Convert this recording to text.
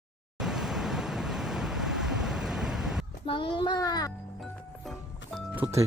멍마. 좋대.